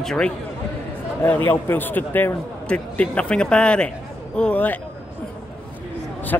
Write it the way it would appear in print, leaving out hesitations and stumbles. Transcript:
Injury. The old Bill stood there and did nothing about it. All right. So.